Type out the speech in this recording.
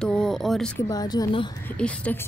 तो और उसके बाद जो है ना इस।